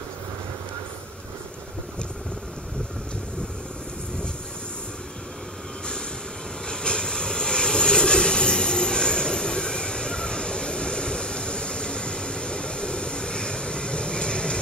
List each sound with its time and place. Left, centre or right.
6.7 s vehicle: left